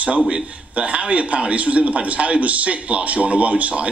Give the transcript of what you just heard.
So weird that Harry, apparently, this was in the papers, Harry was sick last year on a roadside.